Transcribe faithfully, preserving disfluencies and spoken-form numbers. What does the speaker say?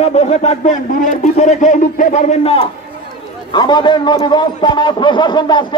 বসে থাকবেন, ভিড়ের ভিতরে কেউ ঢুকতে পারবেন না। আমাদের নবীগঞ্জ থানার প্রশাসন আজকে।